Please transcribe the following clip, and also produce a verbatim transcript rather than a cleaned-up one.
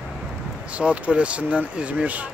Saat Kulesi'nden İzmir.